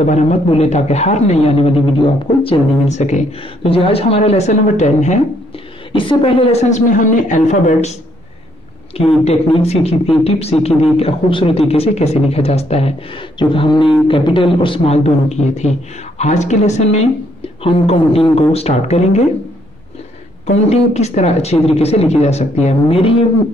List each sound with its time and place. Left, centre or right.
0.0 s speech: left
20.4 s speech: left